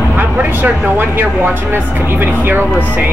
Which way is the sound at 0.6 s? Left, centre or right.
Right.